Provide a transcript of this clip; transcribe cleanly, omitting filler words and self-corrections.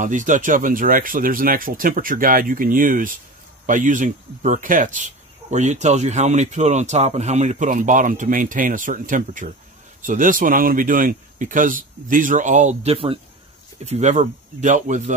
These Dutch ovens are actually, there's an actual temperature guide you can use by using briquettes, where it tells you how many to put on top and how many to put on the bottom to maintain a certain temperature. So this one I'm going to be doing, because these are all different. If you've ever dealt with